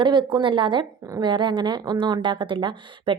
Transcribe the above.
വെക്കുമെന്നല്ലാതെ വേറെ അങ്ങനെ ഒന്നും ഉണ്ടാക്കത്തില്ല.